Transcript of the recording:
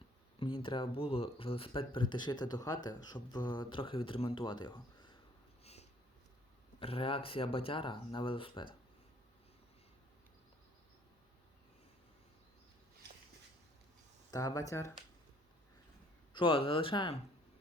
Мені треба було велосипед притащити до хати, щоб трохи відремонтувати його. Реакція батяра на велосипед. Та, батяр? Що, залишаємо?